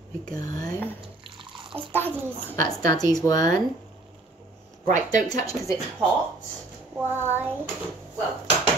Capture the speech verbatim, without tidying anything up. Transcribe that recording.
Here we go. It's Daddy's. That's Daddy's one. Right, don't touch because it's hot. Why? Well,